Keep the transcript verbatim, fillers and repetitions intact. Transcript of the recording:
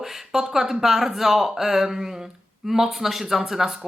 Podkład bardzo um, mocno siedzący na skórze.